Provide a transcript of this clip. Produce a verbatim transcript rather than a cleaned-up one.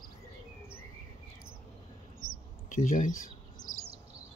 G G's.